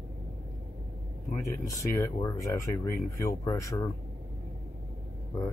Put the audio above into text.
I didn't see it where it was actually reading fuel pressure, but